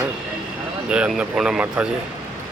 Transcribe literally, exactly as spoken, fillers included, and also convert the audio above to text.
જય અન્નપૂર્ણા માતાજી.